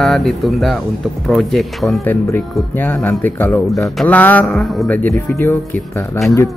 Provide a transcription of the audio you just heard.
Ditunda untuk project konten berikutnya. Nanti kalau udah kelar, udah jadi video, kita lanjut.